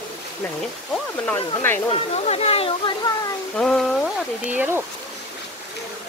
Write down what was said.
ไหน โอ้มันนอนอยู่ข้างในนู่น หนูขอถ่ายหนูขอถ่าย เออ ดีๆลูก